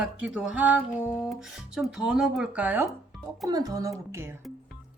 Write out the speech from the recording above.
같기도 하고 좀 더 넣어볼까요? 조금만 더 넣어볼게요.